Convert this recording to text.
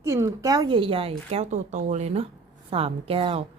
กินแก้วใหญ่ๆ แก้วโตๆเลยเนาะ3แก้ว